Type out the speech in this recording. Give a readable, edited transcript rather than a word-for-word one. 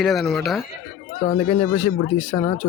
లేదనమాట. సో అందుకని చెప్పేసి ఇప్పుడు తీస్తాను.